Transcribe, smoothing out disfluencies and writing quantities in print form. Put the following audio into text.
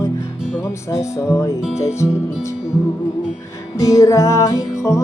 พร้อมสายซอยใจชื่นชู ดีร้ายขอ